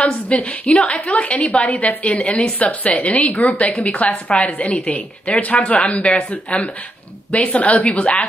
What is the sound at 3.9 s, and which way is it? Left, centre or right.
Speech, left.